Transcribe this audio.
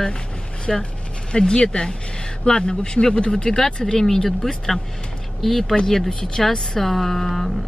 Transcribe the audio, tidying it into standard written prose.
Вся одетая. Ладно, в общем, я буду выдвигаться, время идет быстро. И поеду сейчас.